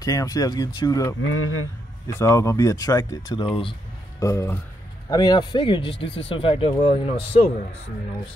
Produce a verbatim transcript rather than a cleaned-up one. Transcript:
Camshafts getting chewed up. Mm-hmm. It's all gonna be attracted to those. Uh, I mean, I figured just due to some fact of, well, you know, silver, you know,